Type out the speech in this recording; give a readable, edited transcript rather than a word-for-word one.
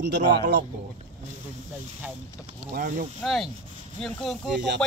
ទៅរកក្លុក រុញដីថែមទឹក បាទខ្ញុំ នេះវាគឺទោះបី។